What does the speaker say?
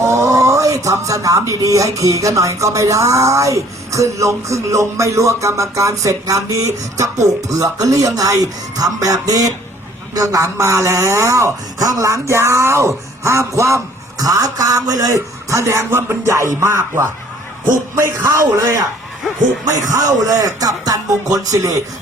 ยทำสนามดีๆ ให้ขี่กันหน่อยก็ไม่ได้ ขึ้นลงขึ้นลงไม่รู้ว่ากรรมการเสร็จงานนี้ จะปลูกเผือกกันหรือยังไงทำแบบนี้ ข้างหลังมาแล้ว ข้างหลังยาว ห้ามความขากลางไว้เลยถ้าแดงว่ามันใหญ่มากว่ะ หุบไม่เข้าเลยอ่ะหุบไม่เข้าเลยกับตันมงคลสิริ